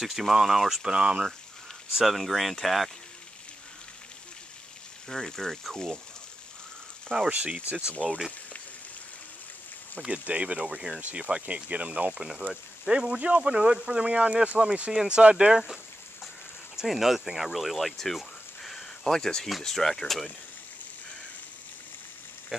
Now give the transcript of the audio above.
60 mile an hour speedometer, 7 grand tach. Very, very cool. Power seats, it's loaded. I'll get David over here and see if I can't get him to open the hood. David, would you open the hood for me on this? Let me see inside there. I'll tell you another thing I really like too. I like this heat extractor hood. It